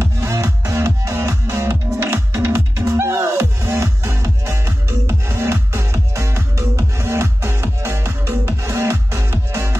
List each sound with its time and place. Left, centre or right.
0.0 s music: right